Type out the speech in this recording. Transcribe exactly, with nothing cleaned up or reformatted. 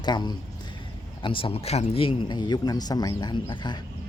กรรม อันสำคัญยิ่งในยุคนั้นสมัยนั้นนะคะ